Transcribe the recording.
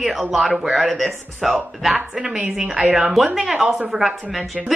Get a lot of wear out of this, so that's an amazing item. One thing I also forgot to mention,